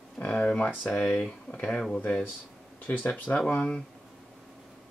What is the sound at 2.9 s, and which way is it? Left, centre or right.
Speech, left.